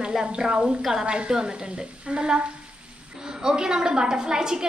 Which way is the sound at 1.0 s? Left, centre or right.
Right.